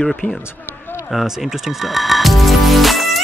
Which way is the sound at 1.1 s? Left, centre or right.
Centre.